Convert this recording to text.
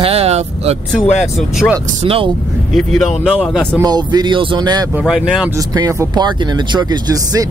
Have a two-axle truck, snow. If you don't know, I got some old videos on that, but right now I'm just paying for parking and the truck is just sitting.